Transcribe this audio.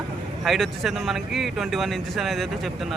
Height వచ్చేసి అయితే మనకి 21 ఇంచెస్ అనేది అయితే చెప్తున్నారు.